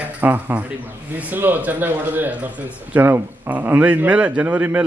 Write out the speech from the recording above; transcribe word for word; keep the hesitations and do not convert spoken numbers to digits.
ಹಾಂ ಹಾಂ. ರೆಡಿ ಮಾಡಿ. ಬಿಸಿಲು ಚೆನ್ನಾಗಿ ಹೊಡೆದ್ರೆ ಬರ್ತದೆ ಸರ್. ಚೆನ್ನಾಗಿ ಅಂದರೆ ಇನ್ಮೇಲೆ ಜನವರಿ ಮೇಲೆ.